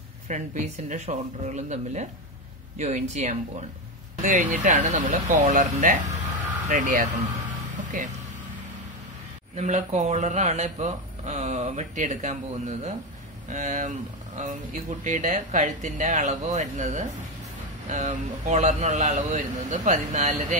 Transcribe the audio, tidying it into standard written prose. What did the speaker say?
Front പീസിന്റെ ഷോൾഡറുകളും തമ്മിൽ join ചെയ്യാൻ പോവാണ്. അത് കഴിഞ്ഞിട്ടാണ് നമ്മൾ കോളറിന്റെ റെഡിയാക്കുന്നത്. ഓക്കെ, നമ്മൾ കോളറാണ് ഇപ്പോൾ വെട്ടിയെടുക്കാൻ പോകുന്നത്. ഈ കുട്ടിയുടെ കഴുത്തിന്റെ അളവ് വരുന്നത്, കോളറിനുള്ള അളവ് വരുന്നത് 14.5.